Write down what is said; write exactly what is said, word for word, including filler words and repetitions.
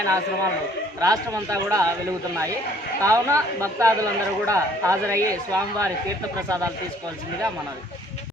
ఆశ్రమాలు రాష్ట్రమంతా కూడా వెలుగుతున్నాయి. కావున భక్తాదులందరూ కూడా హాజరయ్యి స్వామివారి తీర్థప్రసాదాలు తీసుకోవాల్సిందిగా మనవి.